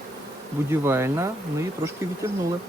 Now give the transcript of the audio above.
Будівельна, ми її трошки відтягнули.